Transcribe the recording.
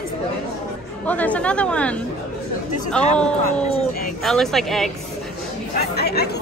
Oh, there's another one. This is apricot. This is eggs. That looks like eggs. I can.